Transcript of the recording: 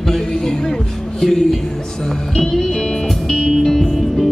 Yes, I.